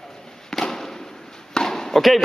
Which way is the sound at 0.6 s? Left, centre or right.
Centre.